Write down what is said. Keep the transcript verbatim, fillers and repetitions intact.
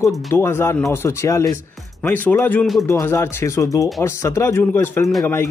को दो हज़ार नौ सौ छियालीस, वहीं सोलह जून को दो हज़ार छह सौ दो और सत्रह जून को इस फिल्म ने कमाई।